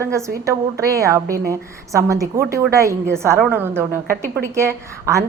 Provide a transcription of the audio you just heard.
ஸ்வீட்டை ஊட்டுறேன் அப்படின்னு சம்மந்தி கூட்டி விட, இங்கே சரவணன் வந்து உடனே கட்டி பிடிக்க, அந்த.